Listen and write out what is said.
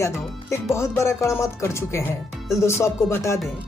यादव एक बहुत बड़ा करामात कर चुके हैं। तो दोस्तों आपको बता दें।